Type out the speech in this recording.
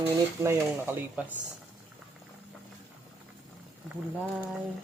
Minute na yung nakalipas. Gulay.